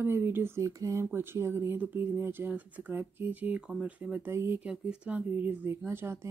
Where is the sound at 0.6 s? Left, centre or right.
Right.